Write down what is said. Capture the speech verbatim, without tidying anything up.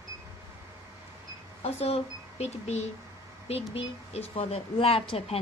Also, big B, big B is for the left.